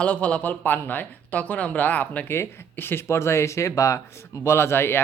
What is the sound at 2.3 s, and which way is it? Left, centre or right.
Speech, left.